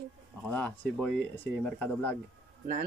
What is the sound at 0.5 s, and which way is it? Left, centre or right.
Speech, centre.